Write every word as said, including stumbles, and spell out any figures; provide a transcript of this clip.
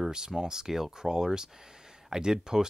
Small scale crawlers. I did post